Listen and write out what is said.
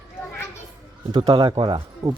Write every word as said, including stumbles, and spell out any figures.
দোতলা করা।